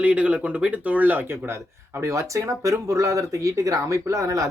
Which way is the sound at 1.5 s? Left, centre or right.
Right.